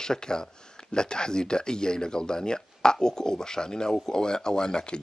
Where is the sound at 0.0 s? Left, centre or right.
Centre.